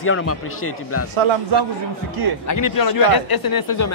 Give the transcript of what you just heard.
Una appreciate brother. Salamu zangu zimfikie. Lakini pia unajua SNS sasa.